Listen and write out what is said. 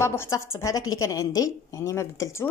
واحتفظت بهذاك اللي كان عندي، يعني ما بدلتوش.